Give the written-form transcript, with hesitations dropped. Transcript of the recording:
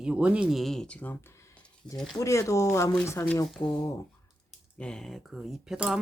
이 원인이 지금 이제 뿌리에도 아무 이상이 없고, 예, 그 잎에도 아무